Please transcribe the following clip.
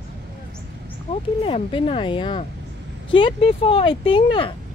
โอ้พี่แหลมไปไหนอ่ะ คิด before I think น่ะ